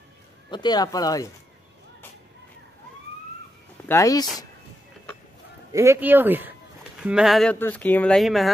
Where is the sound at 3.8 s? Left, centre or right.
Centre.